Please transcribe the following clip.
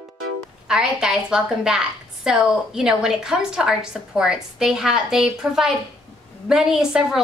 All right, guys, welcome back. So, you know, when it comes to arch supports, they provide several